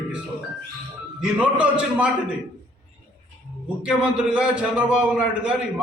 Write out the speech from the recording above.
నీ నోట్లో వచ్చిన మాట ఇది. ముఖ్యమంత్రిగా చంద్రబాబు నాయుడు గారు ఈ